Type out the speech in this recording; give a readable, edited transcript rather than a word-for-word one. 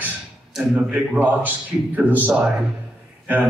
And the big rocks kicked to the side. And